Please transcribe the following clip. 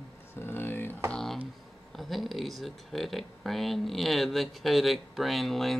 So, I think these are Kodak brand. Yeah, the Kodak brand lens.